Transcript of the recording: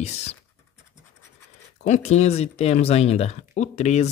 Com 15 temos ainda o 13.